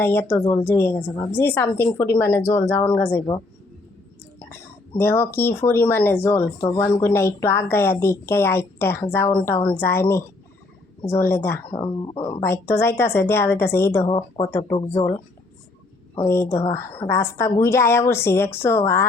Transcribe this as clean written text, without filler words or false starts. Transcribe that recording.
এত জল যে হয়ে গেছে, ভাবছি সামথিং পরিমাণে জল যাওন গা যাইব। দেহ কি পরিমাণে জল, তবু আমি কই না একটু আগাইয়া দেখাই আইটা যাওন টাউন যায়নি জলে দা বাইক তো যাইতাছে, দেখা যাইতাছে। এই দেহ কতটুক জল, ওই দেহ রাস্তা ঘুরে আয়া পড়ছি দেখছো। আর।